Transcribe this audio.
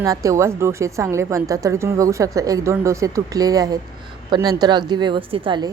ना तेव्हाच डोसे चांगले बनतात. तरी तुम्ही बघू शकता 1-2 डोसे तुटलेले आहेत, पण नंतर अगदी व्यवस्थित आले.